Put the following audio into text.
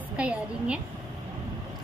इसका इयरिंग है।